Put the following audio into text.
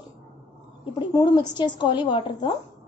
ఇప్పుడు ఈ మూడు మిక్స్ చేసుకోవాలి వాటర్తో.